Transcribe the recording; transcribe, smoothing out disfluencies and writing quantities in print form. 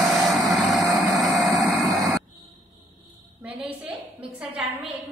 मैंने इसे mixer jar में 1